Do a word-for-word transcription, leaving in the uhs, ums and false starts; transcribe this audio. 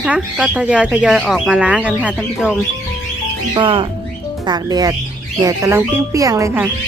คะก็ทยอยทยอยออกมาล้างกันค่ะท่านผู้ชม ก็ ตากแดดแดดกำลังเปรี้ยงๆเลยค่ะ